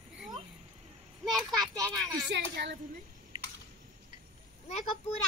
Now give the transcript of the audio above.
मेरे को आते हैं गाना। मेरे को पूरा।